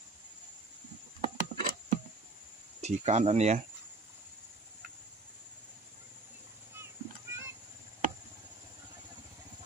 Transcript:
Thi kan a nia.